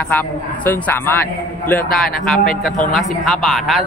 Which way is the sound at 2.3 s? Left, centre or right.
Left.